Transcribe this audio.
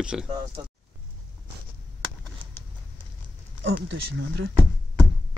Da, asta. O, 10 metre.